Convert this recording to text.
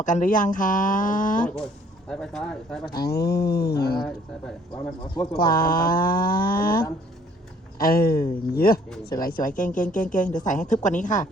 กันหรือยังคะ ซ้ายไปซ้ายซ้ายไป อืม ซ้ายซ้ายไปขวามาขวา ขวา เออเยอะสวยสวยเก่งเก่งเก่งเก่งเดี๋ยวใส่ให้ทึบกว่านี้ค่ะ